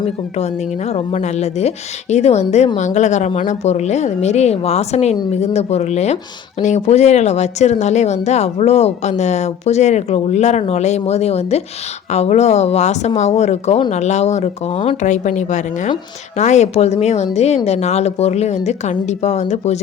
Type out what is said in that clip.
கும்பிட்டு வந்தீங்கன்னா ரொம்ப நல்லது. இது வந்து மங்களகரமான பொருள். அதுமாரி வாசனை மிகுந்த பொருள். நீங்கள் பூஜை அறையில் வச்சுருந்தாலே வந்து அவ்வளோ அந்த பூஜை அறைக்குள்ளே உள்ளார நுழையும் போதே வந்து அவ்வளோ வாசமாகவும் இருக்கும், நல்லாவும் இருக்கும். ட்ரை பண்ணி பாருங்கள். நான் எப்பொழுதுமே வந்து இந்த 4 பொருளையும் வந்து கண்டிப்பாக வந்து பூஜை.